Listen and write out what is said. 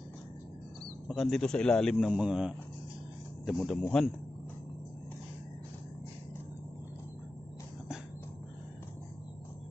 Baka dito sa ilalim ng mga damu-damuhan.